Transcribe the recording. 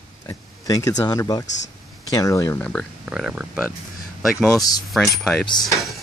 I think it's $100. Can't really remember or whatever, but like most French pipes,